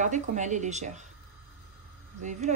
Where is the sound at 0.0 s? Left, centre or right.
Centre.